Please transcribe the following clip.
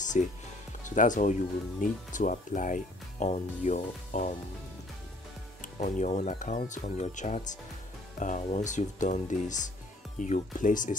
Say. So that's all you will need to apply on your own account, on your chart. Once you've done this, you place a